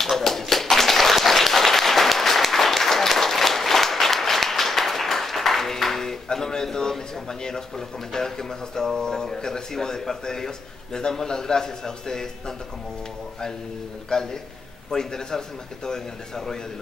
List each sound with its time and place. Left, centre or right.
0.0 s applause: centre
6.2 s a man's voice: centre
14.1 s speech: left